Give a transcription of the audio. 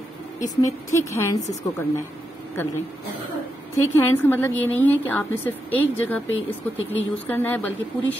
इसमें thick hands इसको करना है, colouring. Thick hands का मतलब ये नहीं है कि आपने सिर्फ एक जगह पे इसको थिकली यूज करना है, बल्कि पूरी।